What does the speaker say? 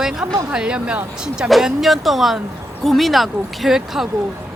여행 한 번 가려면 진짜 몇 년 동안 고민하고 계획하고.